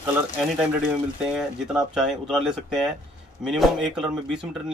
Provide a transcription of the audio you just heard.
Colour any time ready में मिलते हैं, जितना आप चाहें उतना ले सकते हैं। मिनिमम एक कलर में 20 मीटर।